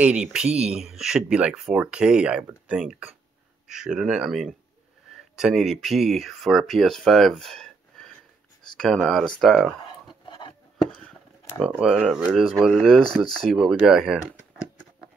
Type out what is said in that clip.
80p should be like 4K, I would think. Shouldn't it? I mean, 1080p for a PS5 is kind of out of style. But whatever, it is what it is. Let's see what we got here.